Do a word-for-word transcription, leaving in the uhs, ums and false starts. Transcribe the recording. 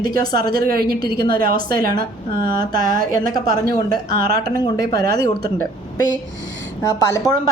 എന്തൊക്കെയോ സർജറി കഴിഞ്ഞിട്ടിരിക്കുന്ന ഒരു അവസ്ഥയിലാണ് എന്നൊക്കെ പറഞ്ഞുകൊണ്ട് ആറാട്ടനും കൊണ്ടുപോയി പരാതി കൊടുത്തിട്ടുണ്ട്. അപ്പോൾ ഈ പലപ്പോഴും.